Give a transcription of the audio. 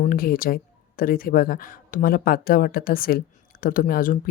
घ्यायचे आहेत. तर इथे बघा, तुम्हाला पातळ वाटत असेल तर तुम्ही अजून.